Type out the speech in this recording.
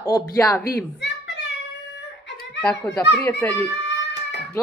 Objavim. Tako da, prijatelji,